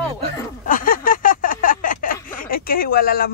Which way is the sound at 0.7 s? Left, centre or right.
Left.